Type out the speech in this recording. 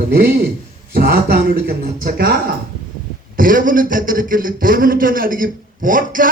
అని సాతానుడికి నచ్చక దేవుని దగ్గరికి వెళ్ళి దేవునితోనే అడిగి పోట్లా.